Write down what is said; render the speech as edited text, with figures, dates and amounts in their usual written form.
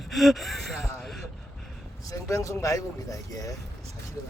자, 이거 생방송 라이브입니다, 이게. 사실은.